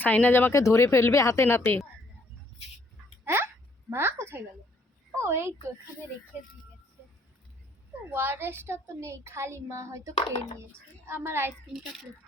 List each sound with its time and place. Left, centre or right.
0.0 s speech: left
0.5 s speech: left
3.2 s a sound: right
5.1 s a woman's voice: right
8.1 s a woman's voice: right
10.7 s a woman's voice: right